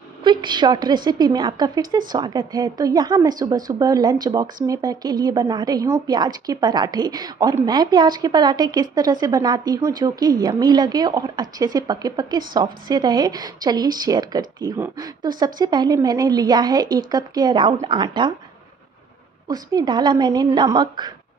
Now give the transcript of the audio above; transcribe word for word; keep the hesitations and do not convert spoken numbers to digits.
Quick short recipe में आपका फिर से स्वागत है। तो यहाँ मैं सुबह सुबह लंच बॉक्स में के लिए बना रही हूँ प्याज के पराठे। और मैं प्याज के पराठे किस तरह से बनाती हूँ जो कि यमी लगे और अच्छे से पके पके सॉफ्ट से रहे, चलिए शेयर करती हूँ। तो सबसे पहले मैंने लिया है एक कप के अराउंड आटा, उसमें डाला मैंने नमक।